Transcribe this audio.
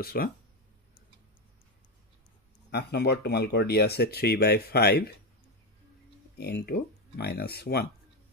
চোৱা, 8 নম্বৰত তোমালোকৰ দিয়া আছে 3 by 5 into minus 1।